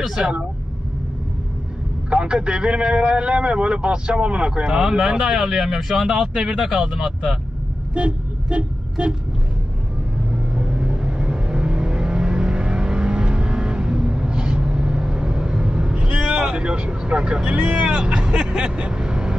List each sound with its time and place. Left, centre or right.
0.2 s a man's voice: right
2.0 s a man's voice: right
4.5 s speech: right
5.3 s speech: centre
6.3 s a man's voice: right
6.6 s speech: centre
7.9 s vehicle: right
10.3 s vehicle: right
17.0 s speech: right
17.5 s a man's voice: right
18.9 s vehicle: right